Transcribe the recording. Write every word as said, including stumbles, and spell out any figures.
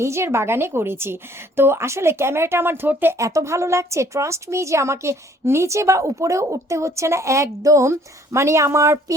নিজের বাগানে করেছি। তো আসলে ক্যামেরাটা আমার ধরতে এত ভালো লাগছে, ট্রাস্ট মি, যে আমাকে নিচে বা উপরেও উঠতে হচ্ছে না, একদম মানে আমার।